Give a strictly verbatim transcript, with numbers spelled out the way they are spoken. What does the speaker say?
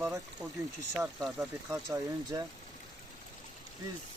Olarak o günkü şartlarda birkaç ay önce biz.